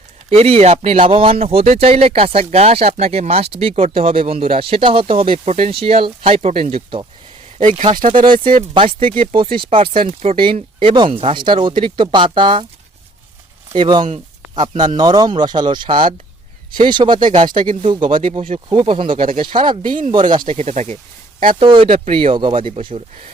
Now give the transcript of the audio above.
এড়িয়ে আপনি লাভবান হতে চাইলে কাঁচা ঘাস আপনাকে মাস্ট বি করতে হবে বন্ধুরা। সেটা হতে হবে পোটেনশিয়াল হাই প্রোটিনযুক্ত। এই ঘাসটাতে রয়েছে 22 থেকে 25% প্রোটিন এবং ঘাসটার অতিরিক্ত পাতা এবং আপনার নরম রসালো স্বাদ, সেই শোভাতে ঘাসটা কিন্তু গবাদি পশু খুবই পছন্দ করে থাকে। সারা দিন বড় ঘাসটা খেতে থাকে, এত এটা প্রিয় গবাদি পশুর।